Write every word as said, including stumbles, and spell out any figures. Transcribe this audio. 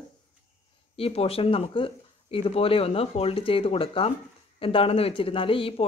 ഈ പോർഷൻ നമുക്ക് ഇതുപോലെ ഒന്ന് ഫോൾഡ് ചെയ്ത് കൊടുക്കാം. എന്താണെന്ന് വെച്ചിരുന്നാൽ ഈ